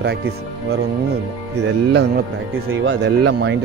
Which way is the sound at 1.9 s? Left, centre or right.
Right.